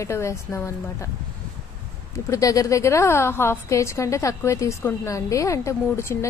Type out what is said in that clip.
వేస్తున్నాం అనమాట. ఇప్పుడు దగ్గర దగ్గర హాఫ్ కేజీ కంటే తక్కువే తీసుకుంటున్నా అండి. అంటే 3 చిన్న